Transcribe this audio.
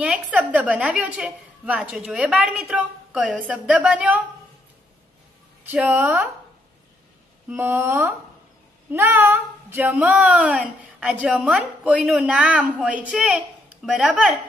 એક શબ્દ બનાવ્યો છે, વાંચો જોઈએ બાળ મિત્રો, કયો શબ્દ બન્યો? જ મ ન, જમન. આ જમન કોઈનું નામ હોય છે, બરાબર?